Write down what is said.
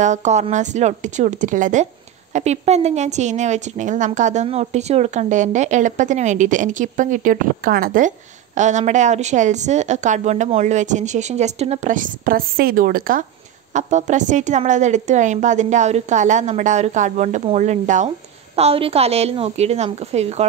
കോർണേഴ്സിൽ ഒട്ടിച്ചു കൊടുത്തിട്ടുള്ളത്. അപ്പോൾ ഇപ്പം എന്താ ഞാൻ ചെയ്യുന്നത് വെച്ചിട്ടുണ്ടെങ്കിൽ നമുക്കതൊന്ന് ഒട്ടിച്ചു കൊടുക്കേണ്ടതിന്റെ എളുപ്പത്തിന് വേണ്ടിയിട്ട് എനിക്കിപ്പം കിട്ടിയ ട്രിക്കാണത്. നമ്മുടെ ആ ഒരു ഷെൽസ് കാർഡ്ബോർഡിന്റെ മുകളിൽ വെച്ചതിന് ശേഷം ജസ്റ്റ് ഒന്ന് പ്രസ് ചെയ്ത് കൊടുക്കുക. അപ്പോൾ പ്രസ് ചെയ്തിട്ട് നമ്മളത് എടുത്തു കഴിയുമ്പോൾ അതിന്റെ ആ ഒരു കല നമ്മുടെ ആ ഒരു കാർഡ്ബോർഡിന്റെ മുകളിലുണ്ടാവും. അപ്പോൾ ആ ഒരു കലയിൽ നോക്കിയിട്ട് നമുക്ക് ഫെവിക്കോൾ